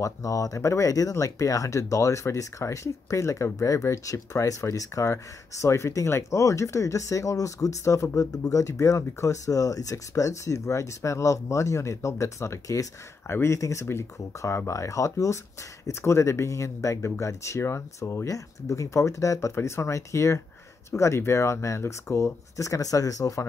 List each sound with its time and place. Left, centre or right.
0.0 s speech: left
8.2 s speech: left
18.3 s speech: left